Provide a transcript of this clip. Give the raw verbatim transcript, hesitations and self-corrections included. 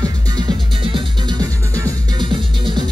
(no speech)